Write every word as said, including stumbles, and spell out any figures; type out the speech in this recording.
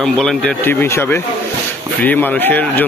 Volunteer team হিসাবে free মানুষের জন্য।